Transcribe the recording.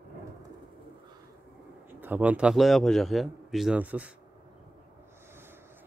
Taban takla yapacak ya. Vicdansız.